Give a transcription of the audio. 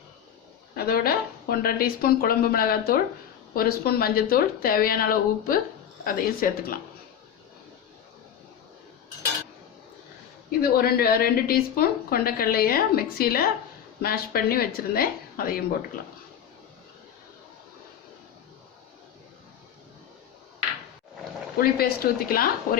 அதோட 1.5 டீஸ்பூன் குழம்பு மிளகாத்தூள், 1 ஸ்பூன் மஞ்சத்தூள், தேவையான அளவு உப்பு, அதையும் சேர்த்துக்கலாம். இது ஒரு 2 டீஸ்பூன் கொண்டைக்கடலையை மிக்சியில் மேஷ் பண்ணி வச்சுருந்தேன், அதையும் போட்டுக்கலாம். புளி பேஸ்ட் ஊற்றிக்கலாம். ஒரு